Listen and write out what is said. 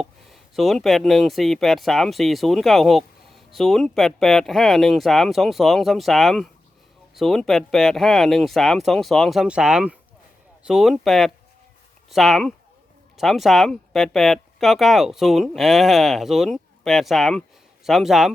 0814834096 0885132233 0885132233 0833388990 08333